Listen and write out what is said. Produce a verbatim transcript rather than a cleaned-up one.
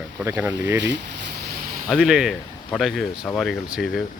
கொடைக்கானல் ஏரி, அதிலே படகு சவாரிகள் செய்து.